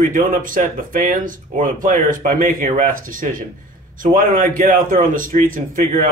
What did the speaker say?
We don't upset the fans or the players by making a rash decision. So why don't I get out there on the streets and figure out